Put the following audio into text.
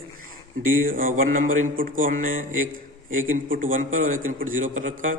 D 1 number input को हमने एक इनपुट 1 पर और एक इनपुट 0 पर रखा।